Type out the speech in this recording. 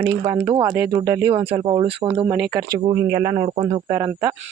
ಮನೆಗೆ ಬಂದು ಅದೇ ದುಡ್ಡಲ್ಲಿ ಒಂದು ಸ್ವಲ್ಪ ಉಳಿಸ್ಕೊಂಡು ಮನೆ ಖರ್ಚಿಗೂ ಹೀಗೆಲ್ಲ ನೋಡ್ಕೊಂಡು ಹೋಗ್ತಾರಂತ.